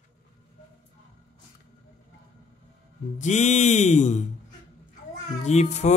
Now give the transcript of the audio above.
G, G for.